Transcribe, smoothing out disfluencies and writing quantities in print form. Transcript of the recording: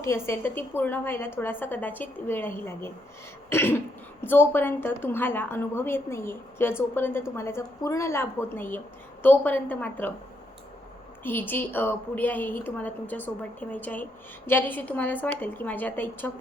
असेल तर ती पूर्ण व्हायला थोडासा कदाचित वेळही लागेल. जोपर्यंत तुम्हाला अनुभव येत नाही आहे किंवा जोपर्यंत तुम्हाला याचा पूर्ण लाभ होत नाही आहे, तोपर्यंत मात्र ही जी पुडी आहे ही तुम्हाला तुमच्यासोबत ठेवायची आहे. ज्या दिवशी तुम्हाला असं वाटेल की माझी आता इच्छा